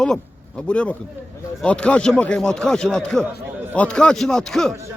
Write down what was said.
Oğlum. Ha buraya bakın. Atkı açın bakayım, atkı açın, atkı. Atkı açın, atkı.